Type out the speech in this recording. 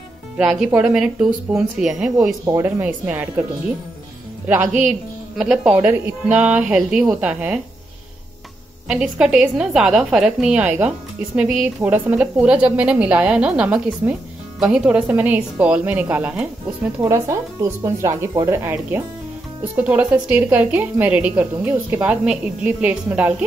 रागी powder मैंने 2 spoons लिया है, वो इस पाउडर मैं इसमें ऐड कर दूंगी। रागी मतलब पाउडर इतना हेल्दी होता है एंड इसका टेस्ट ना ज़्यादा फ़र्क नहीं आएगा। इसमें भी थोड़ा सा मतलब पूरा जब मैंने मिलाया ना नमक इसमें, वहीं थोड़ा सा मैंने इस बॉल में निकाला है, उसमें थोड़ा सा 2 spoon रागी पाउडर ऐड किया। उसको थोड़ा सा स्टिर करके मैं रेडी कर दूंगी। उसके बाद मैं इडली प्लेट्स में डाल के।